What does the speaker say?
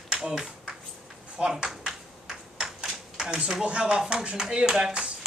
of product rule. And so we'll have our function a of x.